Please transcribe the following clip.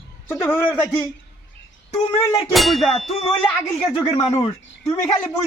14 ফেব্রুয়ারি তাই কি? তুমি হইলে কি বুঝবা? তুমি হইলে আগেরকার যুগের মানুষ, তুমি খালি।